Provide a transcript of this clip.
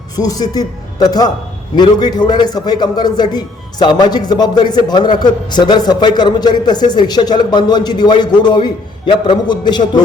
सुस्थितीत तथा निरोगी ठेवणाऱ्या सफाई कामगारांसाठी सामाजिक जबाबदारीचे भान राखत सदर सफाई कर्मचारी तसेच रिक्षाचालक बांधवांची दिवाळी गोड व्हावी या प्रमुख उद्देशातून.